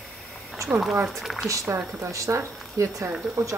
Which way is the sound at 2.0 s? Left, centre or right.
Right.